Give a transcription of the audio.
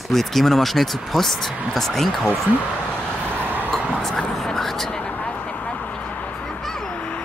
So, jetzt gehen wir nochmal schnell zur Post und was einkaufen. Guck mal, was Anne hier macht.